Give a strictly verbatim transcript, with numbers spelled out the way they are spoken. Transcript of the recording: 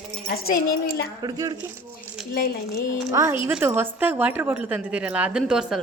ಅಷ್ಟೇ, ಇನ್ನೇನು ಇಲ್ಲ. ಹುಡುಕಿ ಹುಡುಕಿ. ಇಲ್ಲ ಇಲ್ಲ, ಇನ್ನೇನು. ಆ, ಇವತ್ತು ಹೊಸದಾಗಿ ವಾಟರ್ ಬಾಟ್ಲ್ ತಂದಿದ್ದೀರಲ್ಲ, ಅದನ್ನ ತೋರ್ಸಲ್ವಾ?